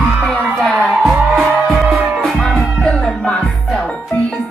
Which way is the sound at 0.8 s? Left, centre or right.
Centre.